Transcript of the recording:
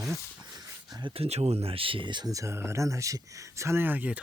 하여튼 좋은 날씨, 선선한 날씨, 산행하기에.